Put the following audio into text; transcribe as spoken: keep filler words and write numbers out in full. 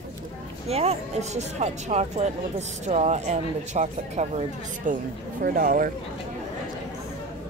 Yeah, it's just hot chocolate with a straw and a chocolate covered spoon for a dollar.